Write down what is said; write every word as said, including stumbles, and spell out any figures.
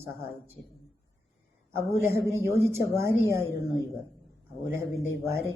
സഹായിച്ചിരുന്നു. അബൂലഹബിന് യോജിച്ച ഭാര്യയായിരുന്നു ഇവർ. അബൂലഹബിന്റെ ഭാര്യ.